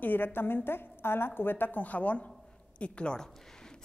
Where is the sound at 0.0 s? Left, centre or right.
Left.